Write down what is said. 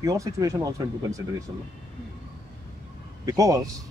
Your situation also into consideration, because